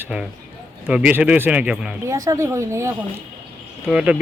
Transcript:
আচ্ছা, তো বিয়ে শাদী হয়েছে নাকি আপনার? বিয়া শাদী হয়নি এখনো। তো একটা।